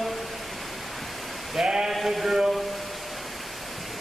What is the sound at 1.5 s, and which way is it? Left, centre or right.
Sheep, centre.